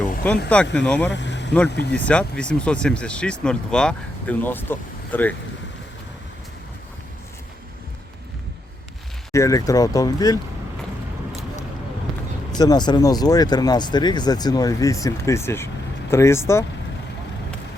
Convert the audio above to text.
Контактний номер 050 876 02 93. Електроавтомобіль. Це у нас Renault Zoe, 13 рік, за ціною 8300.